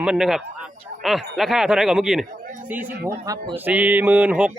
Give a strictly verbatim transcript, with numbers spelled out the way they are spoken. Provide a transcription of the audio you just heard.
มันนะครับ อ่ะราคาเท่าไหร่ก่อนเมื่อกี้นี่ สี่สิบหกครับเปิด สี่หมื่นหก